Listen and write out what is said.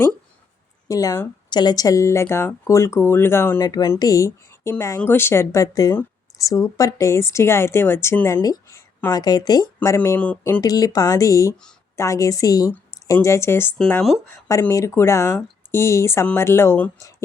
ఇలా చల్ల చల్లగా కూల్ కూల్గా ఉన్నటువంటి ఈ మ్యాంగో షర్బత్ సూపర్ టేస్టీగా అయితే వచ్చిందండి మాకైతే. మరి మేము ఇంటిల్లి పాది తాగేసి ఎంజాయ్ చేస్తున్నాము. మరి మీరు కూడా ఈ సమ్మర్లో.